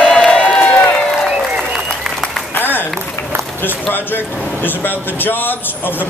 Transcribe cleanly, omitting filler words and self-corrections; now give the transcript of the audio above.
And this project is about the jobs of the